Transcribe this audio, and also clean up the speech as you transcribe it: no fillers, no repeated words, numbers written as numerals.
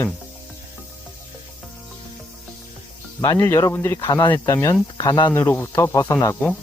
만일 여러분들이 가난했다면 가난으로부터 벗어나고